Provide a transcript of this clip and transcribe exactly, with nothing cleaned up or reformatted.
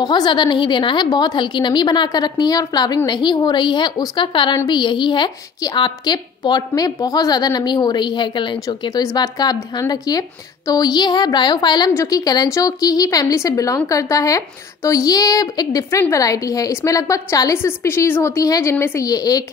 बहुत ज़्यादा नहीं देना है, बहुत हल्की नमी बनाकर रखनी है। और फ्लावरिंग नहीं हो रही है उसका कारण भी यही है कि आपके पॉट में बहुत ज़्यादा नमी हो रही है कलेंचो के, तो इस बात का आप ध्यान रखिए। तो ये है ब्रायोफाइलम जो कि कलेंचो की ही फैमिली से बिलोंग करता है। तो ये एक डिफरेंट वैरायटी है, इसमें लगभग चालीस स्पीशीज़ होती हैं जिनमें से ये एक।